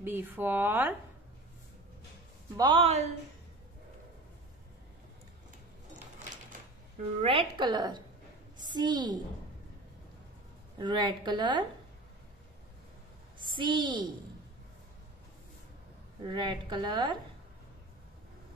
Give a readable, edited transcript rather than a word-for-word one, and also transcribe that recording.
B for ball. Red color, C. Red color, C. Red color.